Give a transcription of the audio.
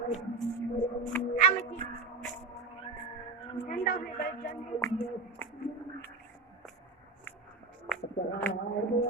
আমি কি।